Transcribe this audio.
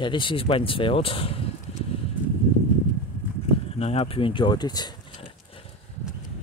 Yeah, this is Wednesfield, and I hope you enjoyed it.